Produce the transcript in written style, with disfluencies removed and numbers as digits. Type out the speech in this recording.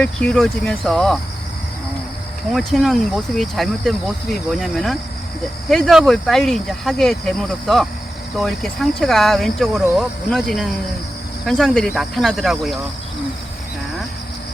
기울어지면서 공을 치는 모습이 잘못된 모습이 뭐냐면은 이제 헤드업을 빨리 이제 하게 됨으로써 또 이렇게 상체가 왼쪽으로 무너지는 현상들이 나타나더라고요. 자.